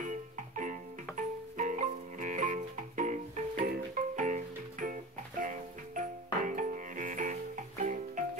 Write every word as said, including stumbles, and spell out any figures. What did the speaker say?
(no speech)